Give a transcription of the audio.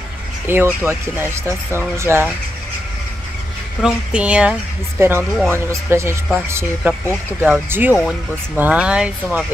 Eu tô aqui na estação já, prontinha, esperando o ônibus pra gente partir pra Portugal de ônibus mais uma vez.